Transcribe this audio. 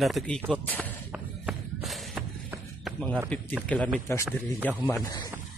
Natog ikot mga 15 kilometers diri human.